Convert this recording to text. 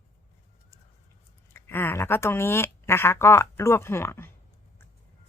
แล้วก็ตรงนี้นะคะก็รวบห่วง